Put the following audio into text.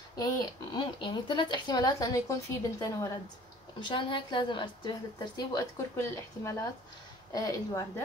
يعني ثلاث احتمالات لأنه يكون في بنتين وولد، مشان هيك لازم انتبه للترتيب وأذكر كل الاحتمالات الواردة.